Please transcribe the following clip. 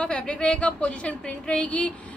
Fabric रहेगा, position print रहेगी।